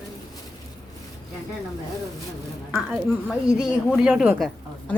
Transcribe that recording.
രണ്ടെണ്ണം വേറെ ഒരെണ്ണം ഇവിടെ. ഇത് ഈ കൂടിലോട്ട് വെക്ക്.